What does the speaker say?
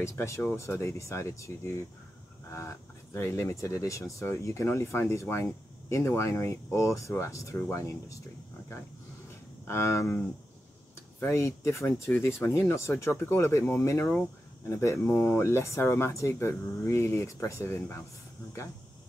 Special, so they decided to do a very limited edition. So you can only find this wine in the winery or through us, through WineIndustry. Okay, very different to this one here, not so tropical, a bit more mineral and a bit more less aromatic, but really expressive in mouth. Okay.